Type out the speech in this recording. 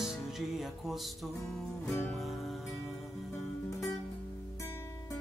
O dia costuma.